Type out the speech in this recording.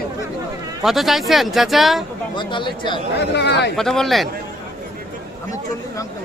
কত চাইছেন চাচা? 45 চাই। কত বললেন? আমি 40 ভাঙতে।